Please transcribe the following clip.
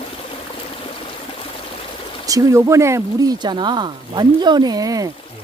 지금 요번에 물이 있잖아. 완전히.